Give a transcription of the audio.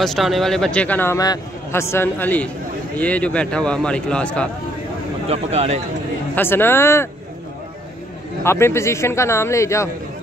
First आने वाले बच्चे का नाम है हसन अली, ये जो बैठा हुआ हमारी क्लास का। हसन, अपनी पोजीशन का नाम ले जाओ।